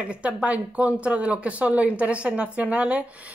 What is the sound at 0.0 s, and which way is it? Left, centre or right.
A woman's voice, right.